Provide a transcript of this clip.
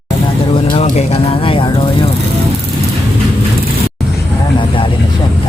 Another one na naman kay Kananay, Arroyo. Ayan, nadali na siya.